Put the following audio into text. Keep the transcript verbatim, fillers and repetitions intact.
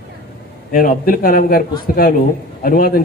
నేను అబ్దుల్ కలాం గారి పుస్తకాలు అనువాదం.